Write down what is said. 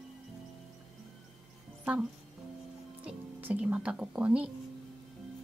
3で、次またここに。